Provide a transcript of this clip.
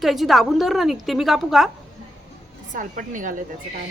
कैची दाबून धर ना, निघते. मी कापू का? सालपट निघालंय त्याचं काय.